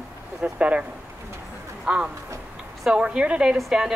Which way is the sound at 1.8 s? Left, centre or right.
Centre.